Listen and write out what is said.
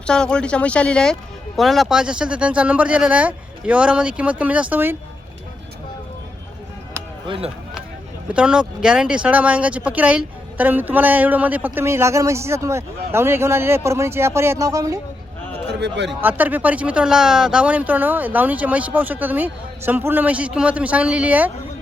चांगल्या क्वालिटीच्या म्हशी आलेल्या आहेत. कोणाला पाहिजे असेल तर त्यांचा नंबर दिलेला आहे. व्यवहारामध्ये किंमत कमी जास्त होईल. होईल ना. मित्रांनो, गॅरंटी सडा मायंगाची पक्की राहील. तर मी तुम्हाला या व्हिडिओमध्ये फक्त मी लागण म्हशीचा दावणीला घेऊन आलेले आहे. परभणीचे व्यापारी आहेत. नाव काय म्हणजे? अत्तर व्यापारी. अत्तर व्यापारीची मित्रांनो दावणी. मित्रांनो, दावणीची म्हशी पाहू शकता तुम्ही. संपूर्ण म्हशीची किंमत मी सांगलेली आहे.